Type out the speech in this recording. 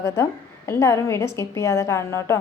സ്വാഗതം. എല്ലാവരും video skip ചെയ്യാതെ കാണണം കേട്ടോ.